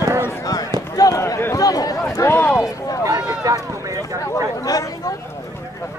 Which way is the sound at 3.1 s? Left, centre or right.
Right.